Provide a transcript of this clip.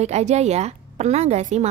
Aja ya. Pernah nggak sih?